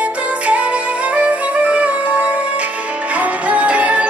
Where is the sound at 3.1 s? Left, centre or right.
Right.